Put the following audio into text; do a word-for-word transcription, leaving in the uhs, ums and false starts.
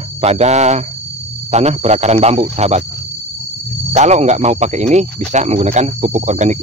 pada tanah perakaran bambu, sahabat. Kalau nggak mau pakai ini, bisa menggunakan pupuk organik.